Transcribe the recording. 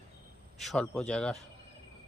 স্বল্প জায়গার।